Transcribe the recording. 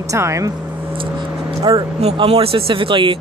Time. Or more specifically,